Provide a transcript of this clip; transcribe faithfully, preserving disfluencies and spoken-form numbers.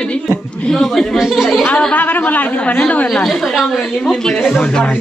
अब बाबा र म लगाइदिनु पर्ने नि त उनीहरूलाई।